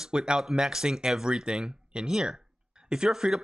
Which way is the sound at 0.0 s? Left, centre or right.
Centre.